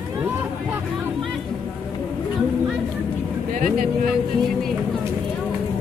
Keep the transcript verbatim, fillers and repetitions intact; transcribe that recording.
Darren dan sini.